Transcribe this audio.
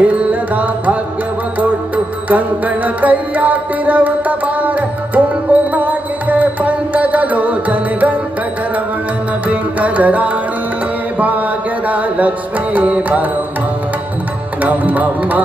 ಇಲ್ಲದ ಭಾಗ್ಯವ ಕೊಟ್ಟು ಕಂಕಣ ಕೈಯ ತಿರವುತ ಬಾರೆ ಕುಂಕುಮಾಕಿಕೆ ಪಂಕಜಲೋಚನೆ ವೆಂಕಟರಮಣನ ವೆಂಕಟರಾಣಿ ಭಾಗ್ಯದ ಲಕ್ಷ್ಮೀ ಬರಮ್ಮ ನಮ್ಮಮ್ಮ.